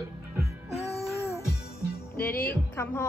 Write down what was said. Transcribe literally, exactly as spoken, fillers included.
Daddy, come home.